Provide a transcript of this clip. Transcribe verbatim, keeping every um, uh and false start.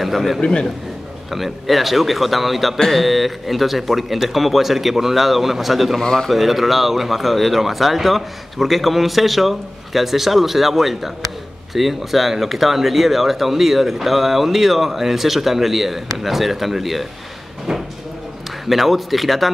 También. Primero. También. Era Yehu que J Mamita P. Entonces, por, entonces, ¿cómo puede ser que por un lado uno es más alto y otro más bajo, y del otro lado uno es más bajo y otro más alto? Porque es como un sello que al sellarlo se da vuelta, ¿sí? O sea, lo que estaba en relieve ahora está hundido, lo que estaba hundido en el sello está en relieve, en la cera está en relieve. Benabut Tejiratán.